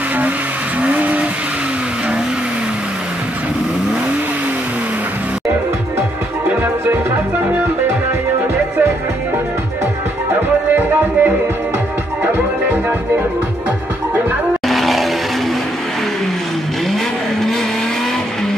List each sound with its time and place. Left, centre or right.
0.8 s vehicle: right
10.8 s music: right
14.7 s vehicle: centre